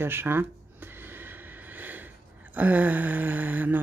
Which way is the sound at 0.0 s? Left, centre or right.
Right.